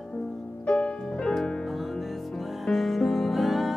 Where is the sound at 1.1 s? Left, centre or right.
Centre.